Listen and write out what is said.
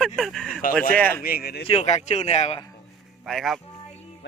โอเค ชิวคักชิวแน่วะ ไปครับ